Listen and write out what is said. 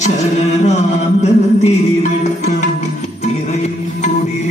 ശരറാന്തൽ തിരിവട്ടം നിറയും കുളിർ.